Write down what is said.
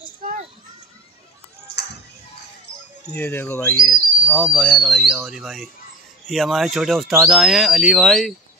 ये देखो भाई, ये बहुत बढ़िया लड़ाइया हो रही भाई। ये हमारे छोटे उस्ताद आए हैं अली भाई।